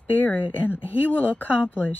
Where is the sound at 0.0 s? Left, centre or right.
Left.